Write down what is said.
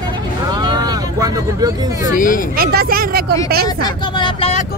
Ah, ¿cuándo cumplió 15? Sí. Entonces en recompensa. Entonces, como la plaga.